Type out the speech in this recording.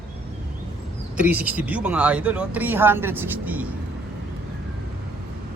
360 view mga idol, oh. 360.